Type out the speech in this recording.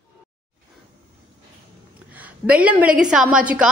ಬೆಳ್ಳಂಬೆಳಗ್ಗೆ ಸಾಮಾಜಿಕ